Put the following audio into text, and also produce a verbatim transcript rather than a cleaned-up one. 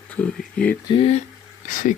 yedi, sekiz.